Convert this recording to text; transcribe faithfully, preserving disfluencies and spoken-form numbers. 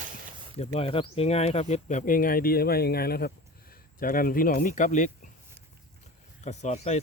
เรียบร้อยครับง่ายๆครับเฮ็ดแบบง่ายๆดีไว้ง่ายๆนะครับ จากนั้นพี่น้องมีกับเหล็ก ก็สอดใส่